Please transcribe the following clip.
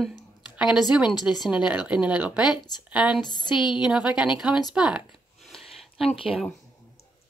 I'm going to zoom into this in a little bit and see, you know, if I get any comments back. Thank you.